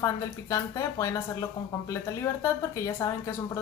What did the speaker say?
Fan del picante, pueden hacerlo con completa libertad porque ya saben que es un producto.